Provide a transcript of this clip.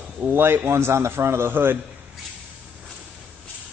Light ones on the front of the hood.